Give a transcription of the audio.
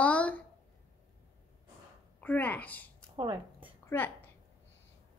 Grass. Correct. Correct.